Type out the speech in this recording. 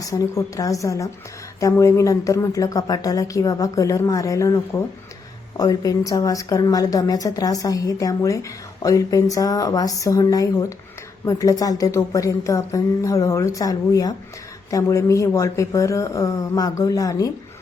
वासाने खूप त्रास झाला. त्यामुळे मी नंतर म्हटलं कपाटाला की बाबा, कलर मारायला नको ऑइल पेंटचा वास, कारण मला दम्याचा त्रास आहे, त्यामुळे ऑइल पेंटचा वास सहन नाही होत. म्हटलं चालते, तोपर्यंत आपण हळूहळू चालवूया. त्यामुळे मी हे वॉलपेपर मागवला आणि.